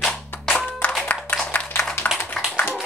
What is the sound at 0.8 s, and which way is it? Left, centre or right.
Clapping, left.